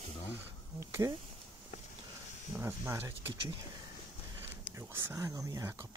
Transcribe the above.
Tudom. Oké. Na, ez már egy kicsi jószág, ami elkapta.